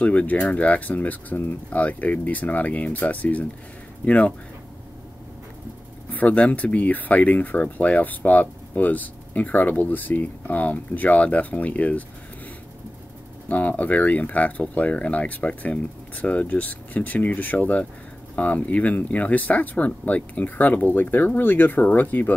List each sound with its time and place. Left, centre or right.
0.0 s speech: centre
6.1 s speech: centre
13.5 s speech: centre